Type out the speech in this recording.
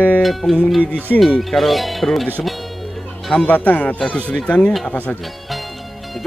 Penghuni di sini kalau perlu disebut hambatan atau kesulitannya apa saja? Itu.